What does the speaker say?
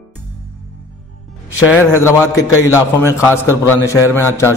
शहर हैदराबाद के कई इलाकों में, खासकर पुराने शहर में आज चार।